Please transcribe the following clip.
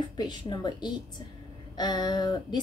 Page number 8. This